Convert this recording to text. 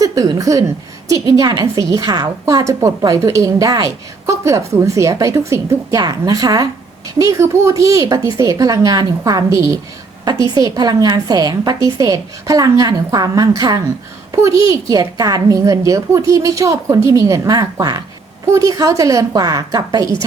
จะตื่นขึ้น จิตวิญญาณอันสีขาวกว่าจะปลดปล่อยตัวเองได้ ก็เกือบสูญเสียไปทุกสิ่งทุกอย่างนะคะ นี่คือผู้ที่ปฏิเสธพลังงานแห่งความดี ปฏิเสธพลังงานแสง ปฏิเสธพลังงานแห่งความมั่งคั่ง ผู้ที่เกลียดการมีเงินเยอะผู้ที่ไม่ชอบคนที่มีเงินมากกว่า ผู้ที่เขาเจริญกว่ากลับไปอิจฉา